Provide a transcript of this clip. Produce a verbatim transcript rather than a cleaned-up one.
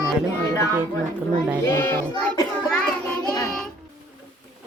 എന്നാലും അവരത് കേട്ട് നിൽക്കുന്നുണ്ടായിരുന്നു കേട്ടോ.